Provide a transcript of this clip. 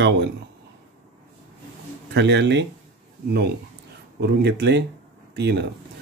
51, खाली आले 9, वरून घेतले 3.